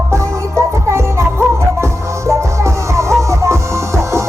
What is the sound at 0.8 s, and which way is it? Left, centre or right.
Music, right.